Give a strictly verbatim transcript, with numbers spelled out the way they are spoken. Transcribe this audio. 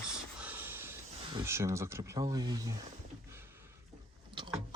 Ще не закріпляли її. Так.